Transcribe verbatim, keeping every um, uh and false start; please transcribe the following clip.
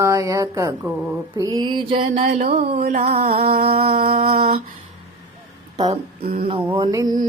ಗೋಪೀಜನಲೋಲಾ. ತನ್ನೋ.